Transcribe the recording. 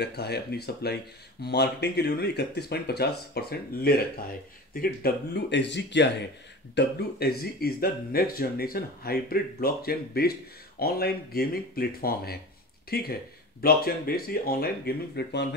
रखा है अपनी सप्लाई। मार्केटिंग के लिए उन्होंने 31.50% ले रखा है। देखिए WSG क्या है? WSG is the next generation hybrid blockchain based online gaming platform है। ठीक है, ब्लॉकचेन बेस्ड ये online gaming platform है।